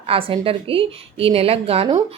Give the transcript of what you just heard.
ఆ సెంటర్కి ఈ నెలకు గాను.